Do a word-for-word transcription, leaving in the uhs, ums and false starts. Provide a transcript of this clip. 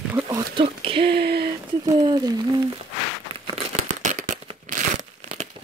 이걸 어떻게 뜯어야 되나?